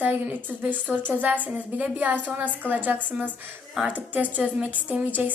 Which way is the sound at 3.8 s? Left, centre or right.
Centre.